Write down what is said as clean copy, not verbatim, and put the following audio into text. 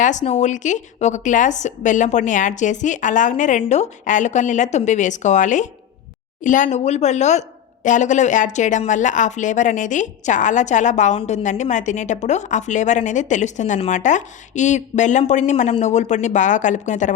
Glass నువ్వులకి ఒక glass బెల్లం పొడిని యాడ్ చేసి అలాగనే 2 యాలకుల్ని ఇలా తుంపి వేసుకోవాలి. ఇలా నువ్వుల పొడిలో యాలకులు యాడ్ చేయడం వల్ల ఆ ఫ్లేవర్ అనేది చాలా చాలా బాగుంటుందండి. మనం తినేటప్పుడు ఆ ఫ్లేవర్ అనేది తెలుస్తుందన్నమాట. ఈ బెల్లం పొడిని మనం నువ్వుల పొడిని బాగా కలుపుకున్న తర్వాత.